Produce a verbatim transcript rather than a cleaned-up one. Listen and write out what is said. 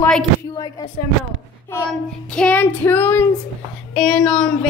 Like if you like S M L. Um, Cantoons and um.